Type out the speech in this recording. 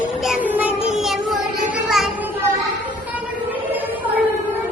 എന്റെ അമ്മക്കില്ലേ.